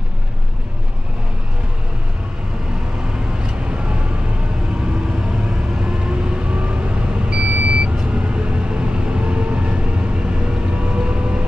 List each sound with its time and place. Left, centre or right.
3.4 s vehicle: right
5.8 s vehicle: right